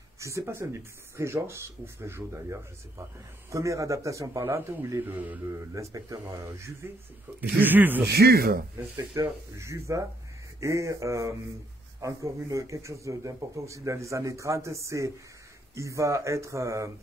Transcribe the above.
Je ne sais pas si on dit Fréjos ou Fréjos d'ailleurs, je ne sais pas. Première adaptation parlante où il est l'inspecteur Juvet. Juve. L'inspecteur Juva. Et encore quelque chose d'important aussi dans les années 30, c'est il va être.